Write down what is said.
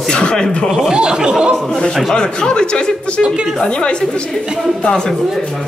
あ、カード1枚セットして、あ、2枚セットして、ターンセット。